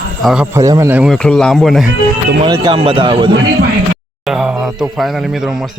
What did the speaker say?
આખા ફર્યા મેં ને હું એકલો લાંબો ને તો મને જ કામ બતાવે બધું. હા, તો ફાઇનલી મિત્રો મસ્ત.